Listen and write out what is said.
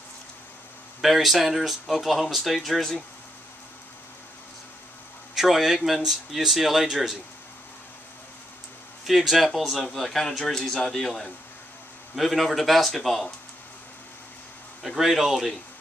Barry Sanders' Oklahoma State jersey. Troy Aikman's UCLA jersey. A few examples of the kind of jerseys I deal in. Moving over to basketball. A great oldie.